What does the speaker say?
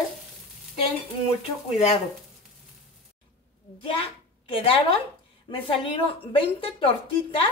Ten mucho cuidado. Ya quedaron, me salieron 20 tortitas.